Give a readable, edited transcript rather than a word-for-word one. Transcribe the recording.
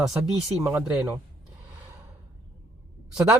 Sa BC, mga dre, no? Sa dami